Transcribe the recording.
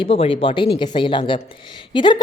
தீப வழிபாட்டை நீங்கள் செய்யலாங்க. இதற்கு.